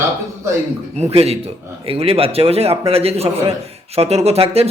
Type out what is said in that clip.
যা পেত তাই মুখে। মুখে দিত। এগুলি বাচ্চা বয়সে আপনারা যেহেতু সবসময় সতর্ক থাকতেন।